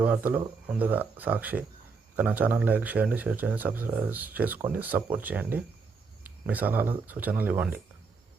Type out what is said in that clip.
వార్తలు ముందుగా సాక్షి. ఇక నా ఛానల్ లైక్ చేయండి, షేర్ చేయండి, సబ్స్క్రైబ్ చేసుకోండి, సపోర్ట్ చేయండి, మీ సలహాలు సూచనలు ఇవ్వండి.